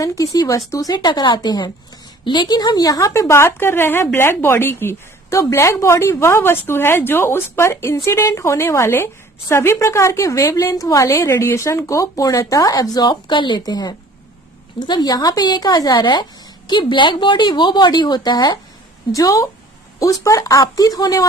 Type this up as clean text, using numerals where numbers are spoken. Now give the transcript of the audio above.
किसी वस्तु से टकराते हैं। लेकिन हम यहाँ पे बात कर रहे हैं ब्लैक बॉडी की, तो ब्लैक बॉडी वह वस्तु है जो उस पर इंसिडेंट होने वाले सभी प्रकार के वेवलेंथ वाले रेडिएशन को पूर्णतः एब्जॉर्ब कर लेते हैं। मतलब यहाँ पे ये कहा जा रहा है कि ब्लैक बॉडी वो बॉडी होता है जो उस पर आपतित होने वाले।